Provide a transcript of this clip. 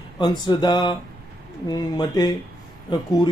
અંધશ્રદ્ધા મટે.